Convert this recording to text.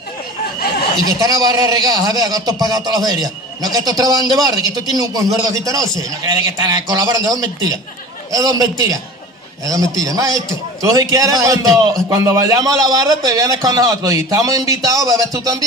Y que están a barra regada, a ver, estos pagados todas las ferias. No que estos trabajan de barra, que estos tienen un consueldo gitano, no creas que están colaborando, es mentira. Es dos mentiras. Es dos mentiras. Más esto. Tú si quieres, cuando vayamos a la barra te vienes con nosotros y estamos invitados, bebes tú también.